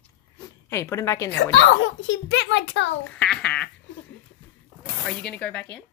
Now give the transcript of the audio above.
Hey, put him back in there, would you? Oh, he bit my toe. Are you going to go back in?